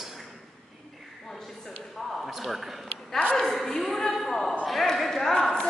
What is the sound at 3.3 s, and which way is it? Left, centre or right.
A man's voice, centre.